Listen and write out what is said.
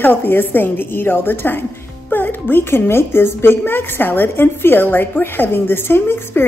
Healthiest thing to eat all the time, but we can make this Big Mac salad and feel like we're having the same experience.